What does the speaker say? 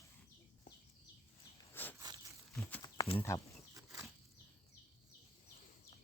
หินทับ